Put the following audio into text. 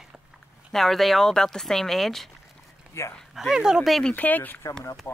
Now, are they all about the same age? Yeah. Hi, little baby pig. Just coming up.